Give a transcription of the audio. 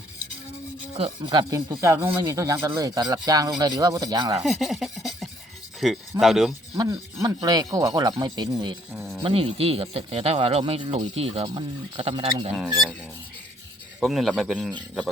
ก็กับทีมทุกเจ้านู้นไม่มีต้นยางตัดเลยการรับจ้างลงได้ดีว่าบ่ตัดยางเรา คือเตาเดิม มันแปลกก็ว่าก็หลับไม่เป็นเว้ยมันมีวิธีกับแต่ถ้าว่าเราไม่รู้วิธีก็มันก็ทำไม่ได้เหมือนกัน ใช่ใช่ผมนี่หลับไม่เป็นหลับ